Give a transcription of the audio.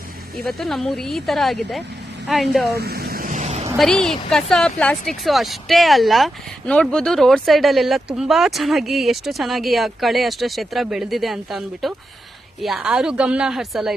ಇವತ್ತು ನಮ್ಮೂರು ಈ ಥರ ಆಗಿದೆ. ಆ್ಯಂಡ್ ಬರೀ ಕಸ, ಪ್ಲಾಸ್ಟಿಕ್ಸು ಅಷ್ಟೇ ಅಲ್ಲ, ನೋಡ್ಬೋದು ರೋಡ್ ಸೈಡಲ್ಲೆಲ್ಲ ತುಂಬ ಚೆನ್ನಾಗಿ, ಎಷ್ಟು ಚೆನ್ನಾಗಿ ಆ ಕಳೆ ಅಷ್ಟಷ್ಟು ಎತ್ತರ ಬೆಳೆದಿದೆ ಅಂತ ಅಂದ್ಬಿಟ್ಟು ಯಾರು ಗಮನ ಹರಿಸಲ್ಲ.